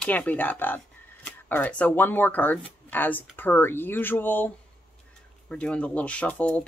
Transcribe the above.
Can't be that bad. All right, so one more card as per usual. We're doing the little shuffle.